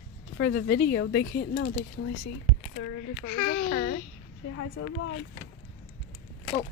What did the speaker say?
For the video, they can't know, they can only see. So we're going to do photos of her. Say hi to the vlog. Oh.